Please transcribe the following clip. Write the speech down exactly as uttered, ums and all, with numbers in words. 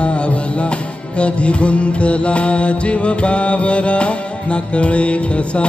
आवला कधी गुंतला जीव बावरा, ना कळे कसा.